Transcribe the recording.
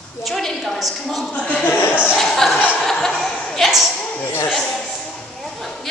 Join in, guys, come on. Yes? Yes. Yes.